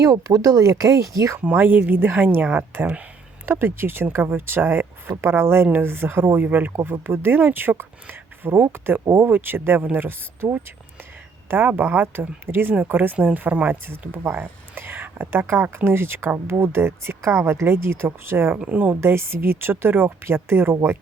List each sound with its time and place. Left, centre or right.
0.0 s speech: right
1.4 s speech: right
18.6 s a woman's voice: centre
18.9 s speech: right